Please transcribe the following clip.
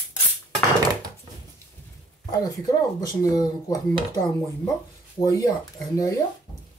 على فكرة باش واحد النقطة مهمة، وهي هنايا.